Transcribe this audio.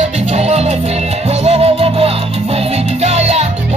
Tichoma Mofi, Gogo Gogo Mofi, Kaya.